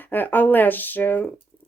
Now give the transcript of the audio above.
Але ж.